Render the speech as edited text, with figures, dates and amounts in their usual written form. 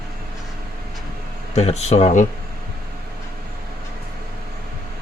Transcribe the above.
82